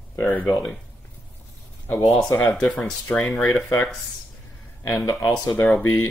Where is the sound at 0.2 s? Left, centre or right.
Left.